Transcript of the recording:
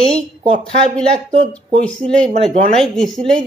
এই কথাবিলাকতো কৈছিলেই, মানে জনাই দিছিলেই।